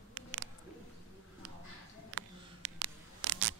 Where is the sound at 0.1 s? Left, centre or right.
Right.